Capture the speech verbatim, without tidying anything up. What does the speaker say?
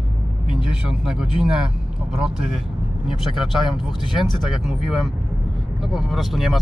pięćdziesiąt na godzinę, obroty nie przekraczają dwóch tysięcy, tak jak mówiłem, no bo po prostu nie ma.